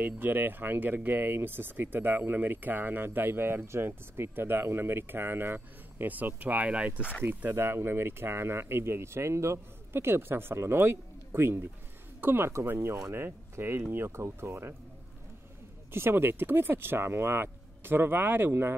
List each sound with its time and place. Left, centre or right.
0.0 s speech: right
7.2 s speech: right
15.9 s speech: right